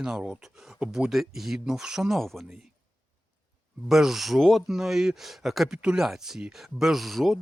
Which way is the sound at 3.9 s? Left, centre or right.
Centre.